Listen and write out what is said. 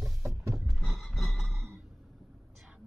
참.